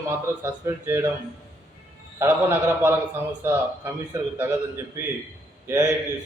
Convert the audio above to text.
మాత్రం సస్పెండ్ చేయడం కడప నగరపాలక సంస్థ కమిషనర్కు తగదని చెప్పి ఏఐటి.